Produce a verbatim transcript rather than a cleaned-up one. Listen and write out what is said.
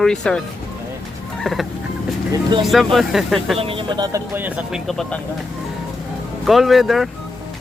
Resort. Dito lang, Isa pa. Dito lang ninyo matatagpuan yan sa Cuenca, Batangas. Cold weather.